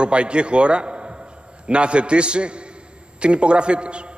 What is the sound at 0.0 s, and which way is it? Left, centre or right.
A man's voice, right.